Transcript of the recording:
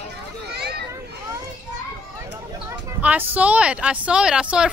I saw it. I saw it. I saw it.